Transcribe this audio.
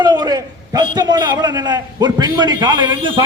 ஒரு கஷ்டமான அவல நிலை. ஒரு பெண்மணி காலையிலிருந்து.